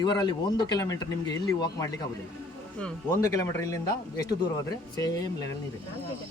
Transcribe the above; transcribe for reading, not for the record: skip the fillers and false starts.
ಇವರಲ್ಲಿ 1 ಕಿಲೋಮೀಟರ್ ನಿಮಗೆ ಎಲ್ಲಿ ವಾಕ್ ಮಾಡ್ಲಿಕ್ಕೆ ಆಗುದಿಲ್ಲ. 1 ಕಿಲೋಮೀಟರ್ ಇಲ್ಲಿಂದ ಎಷ್ಟು ದೂರ ಹೋದ್ರೆ ಸೇಮ್ ಲೆವೆಲ್ ನೀರಿದೆ.